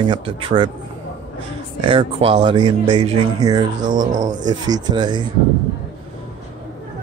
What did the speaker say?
Up the trip. Air quality in Beijing here is a little iffy today.